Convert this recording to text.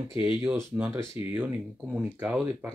Que ellos no han recibido ningún comunicado de parte.